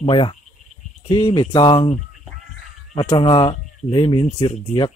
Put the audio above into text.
Mai a, khi mi tlang atanga leimin chirh diak.